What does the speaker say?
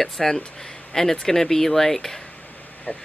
Get sent, and it's gonna be like